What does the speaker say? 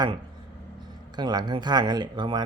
ข้างหลังข้างๆนั่นแหละประมาณ